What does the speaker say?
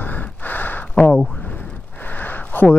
Au. Joder.